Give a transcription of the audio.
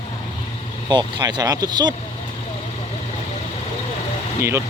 คอกถ่ายสนามสุดๆ นี่รถ